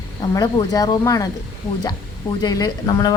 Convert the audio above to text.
നമ്മൾ പൂജാ റൂമാണത്. പൂജയിൽ നമ്മൾ.